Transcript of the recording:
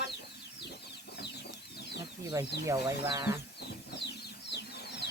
ถ้าพี่ว่าเหี่ยวไว้ว่า